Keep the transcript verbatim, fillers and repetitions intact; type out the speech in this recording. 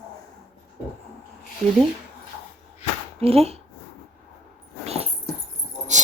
Pili? Pili?